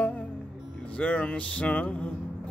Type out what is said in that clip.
Rising sun.